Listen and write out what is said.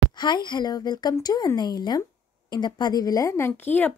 Hi hello welcome to Annai Illam. இந்த பதிவில் நான் கீரை